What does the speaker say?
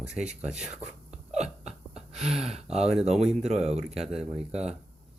3시까지 하고. 아, 근데 너무 힘들어요. 그렇게 하다 보니까.